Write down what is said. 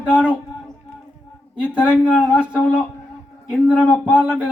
ఉంటాను. ఈ తెలంగాణ రాష్ట్రంలో ఇందిరమ్మ పాలన మీరు.